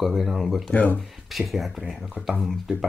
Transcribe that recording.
Nebo to psychiatrie, jako tam ty.